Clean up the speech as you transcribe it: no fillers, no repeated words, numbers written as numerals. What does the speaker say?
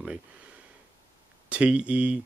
Me. T-E.